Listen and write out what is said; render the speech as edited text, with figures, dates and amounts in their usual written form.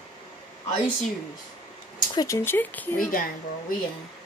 Are you serious? Christian Chick. We gang, bro. We gang.